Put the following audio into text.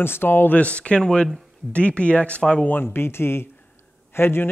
Install this Kenwood DPX501BT head unit.